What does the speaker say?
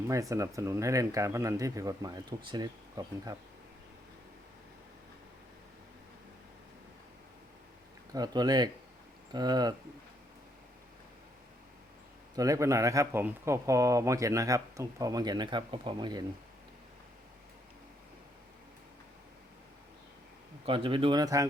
ไม่สนับสนุนให้เล่นการพนันที่ผิดกฎหมายทุกชนิดขอบคุณครับ ก็ตัวเลขก็ ตัวเล็กไปหน่อยนะครับ ผมก็พอมองเห็นนะครับ ต้องพอมองเห็นนะครับ ก็พอมองเห็น ก่อนจะไปดูแนวทาง